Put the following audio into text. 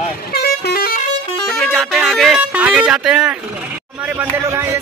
चलिए जाते हैं आगे, आगे जाते हैं। हमारे बंदे लोग हैं ये।